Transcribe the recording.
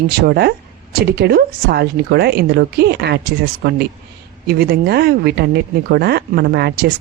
Soda, చిటికెడు సాల్ట్ని కూడా ఇందులోకి యాడ్ చేసేసుకోండి. ఈ విధంగా వీటన్నిటిని కూడా మనం యాడ్.